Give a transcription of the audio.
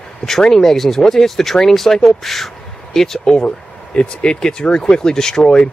The training magazines, once it hits the training cycle, psh, it's over. It gets very quickly destroyed.